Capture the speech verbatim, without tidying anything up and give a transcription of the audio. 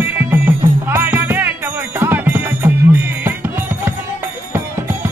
பாட வேண்டும் ஒரு காவியத்தில்.